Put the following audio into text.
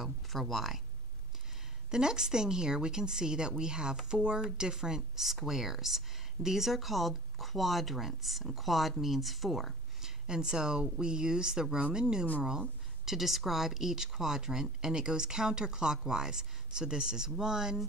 For y. The next thing here, we can see that we have four different squares. These are called quadrants, and quad means four. And so we use the Roman numeral to describe each quadrant, and it goes counterclockwise. So this is 1,